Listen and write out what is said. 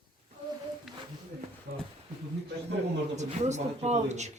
Тут знову можна Просто палички.